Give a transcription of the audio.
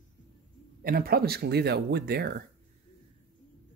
And I'm probably just going to leave that wood there.